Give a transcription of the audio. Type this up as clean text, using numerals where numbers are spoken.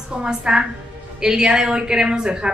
¿Cómo están? El día de hoy queremos dejar